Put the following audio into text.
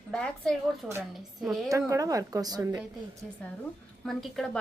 Back side కూడా చూడండి, మొత్తం కూడా వర్క్ వస్తుంది. అయితే ఇచ్చేసారు మనకి ఇక్కడ.